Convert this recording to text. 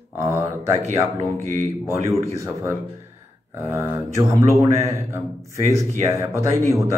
और ताकि आप लोगों की बॉलीवुड की सफ़र जो हम लोगों ने फेस किया है, पता ही नहीं होता।